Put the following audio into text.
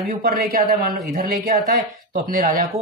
भी ऊपर लेके आता है, मान लो इधर लेके आता है, तो अपने राजा को।